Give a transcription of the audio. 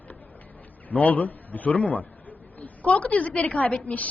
Ne oldu? Bir sorun mu var? Korkut yüzükleri kaybetmiş.